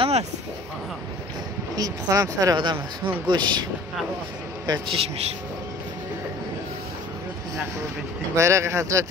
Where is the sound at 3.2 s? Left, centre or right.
Right.